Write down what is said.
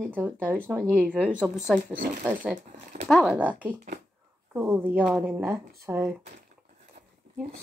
No, it's not in the Hoover, it was on the sofa somewhere, so about lucky. Got all the yarn in there, so yes.